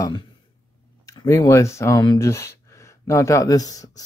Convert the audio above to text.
Anyways, just knocked out this